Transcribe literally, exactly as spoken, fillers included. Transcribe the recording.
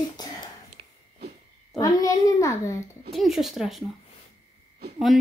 А мне не надо это. Да ничего страшного. Он.